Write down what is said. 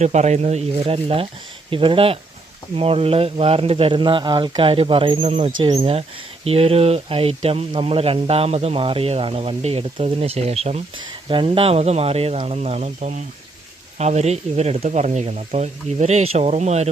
പറയുന്നത് ഇവരല്ല, ഇവരുടെ മോഡലിൽ വാറണ്ടി തരുന്ന ആൾക്കാർ പറയുന്നതെന്ന് വെച്ച് കഴിഞ്ഞാൽ ഈ ഒരു ഐറ്റം നമ്മൾ രണ്ടാമത് മാറിയതാണ്, വണ്ടി എടുത്തതിന് ശേഷം രണ്ടാമത് മാറിയതാണെന്നാണ് ഇപ്പം അവർ ഇവരെടുത്ത് പറഞ്ഞേക്കുന്നത്. അപ്പോൾ ഇവർ ഷോറൂമുകാർ.